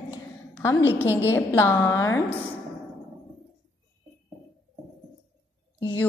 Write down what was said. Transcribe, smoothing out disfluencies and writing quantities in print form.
हम लिखेंगे प्लांट्स।